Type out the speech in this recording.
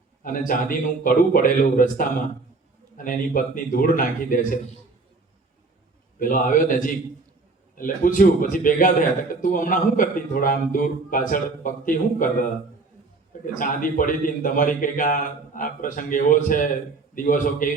અને ચાંદીનું કડું પડેલું રસ્તામાં, અને એની પત્ની ધૂળ નાખી દે છે. પેલો આવ્યો નજીક એટલે પૂછ્યું, પછી ભેગા થયા કે તું હમણાં શું કરતી, થોડા આમ દૂર પાછળ પગથી શું કરતા? કે ચાંદી પડી હતી ને તમારી કંઈક આ પ્રસંગ એવો છે, દિવસો કેવી.